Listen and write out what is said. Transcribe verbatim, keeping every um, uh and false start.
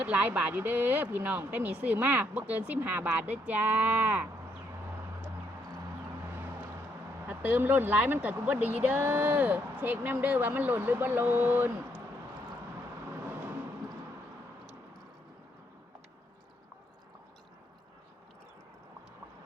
หลายบาทอยู่เด้อพี่น้อง แต่มีซื้อมาบ่เกินสิบห้าบาทเด้อจ้า ถ้าเติมล้นหลายมันก็จะบ่ดีเด้อ เช็คน้ำเด้อว่ามันล้นหรือบ่ล้น